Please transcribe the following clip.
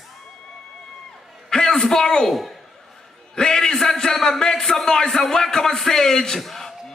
Hillsborough. Ladies and gentlemen, make some noise and welcome on stage.